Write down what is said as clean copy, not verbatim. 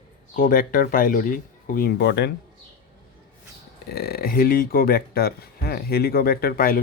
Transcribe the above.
কোব্যাক্টার pylori খুবই important. Helicobacter, হ্যাঁ, Helicobacter pylori.